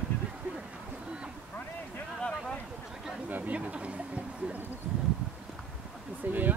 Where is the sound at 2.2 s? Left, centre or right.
Centre.